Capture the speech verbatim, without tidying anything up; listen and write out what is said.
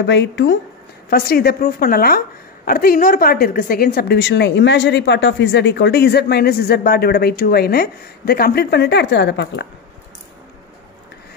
By two. First இதை proof பண்ணலாம். அடுத்து இன்னொரு பார்ட் இருக்குது second சப்டிவிஷனில், imaginary part of z equal to z minus z bar divide by two ஐன்னு. இதை complete பண்ணிவிட்டு அடுத்து அதை பார்க்கலாம்.